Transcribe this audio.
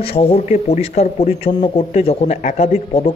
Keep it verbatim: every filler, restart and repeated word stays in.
শহরকে পরিষ্কার পরিচ্ছন্ন করতে যখন একাধিক পদক্ষেপ।